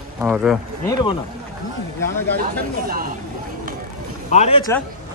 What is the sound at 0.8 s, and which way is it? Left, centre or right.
Speech, centre.